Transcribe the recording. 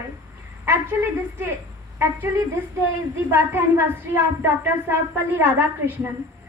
Actually, this day is the birth anniversary of Dr. Sarvepalli Radhakrishnan.